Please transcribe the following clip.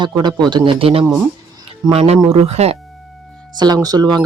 கூட போதுங்க. தினமும் மனமுருக சிலவங்க சொல்லுவாங்க.